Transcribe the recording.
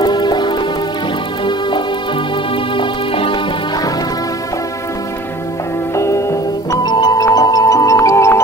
(no speech)